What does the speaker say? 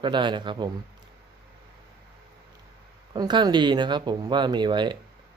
ก็ได้นะครับผม ค่อนข้างดีนะครับผมว่ามีไว้